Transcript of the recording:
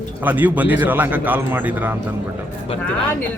ಅಲ್ಲ, ನೀವು ಬಂದಿದ್ದೀರಲ್ಲ, ಹಂಗ ಕಾಲ್ ಮಾಡಿದ್ರಾ ಅಂತ ಅಂದ್ಬಿಟ್ಟು. ಬರ್ತೀರಾ? ನಾನು.